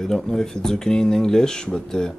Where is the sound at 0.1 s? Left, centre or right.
Centre.